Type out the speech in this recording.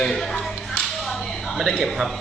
ไม่ได้เก็บครับ